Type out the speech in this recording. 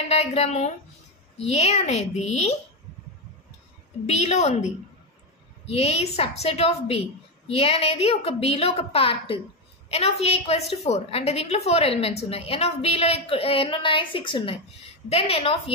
Diagram ఏ అనేది below ఉంది. A is subset of B. A అనేది ఒక బిలో ఒక part. N of A equals to 4, అంటే దీంట్లో ఫోర్ ఎలిమెంట్స్ ఉన్నాయి. ఎన్ ఆఫ్ బిలో ఎన్ని ఉన్నాయి? సిక్స్ ఉన్నాయి. Then N of